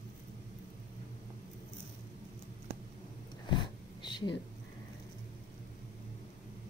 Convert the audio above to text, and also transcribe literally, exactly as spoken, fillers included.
Shoot.